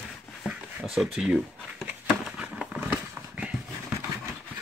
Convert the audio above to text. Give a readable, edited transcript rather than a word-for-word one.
That's up to you.